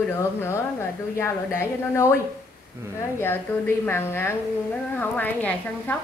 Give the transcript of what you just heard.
Được nữa rồi tôi giao lại để cho nó nuôi. Đó, giờ tôi đi mằng ăn nó không ai ở nhà săn sóc.